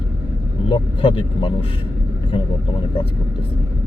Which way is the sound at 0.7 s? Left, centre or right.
Left.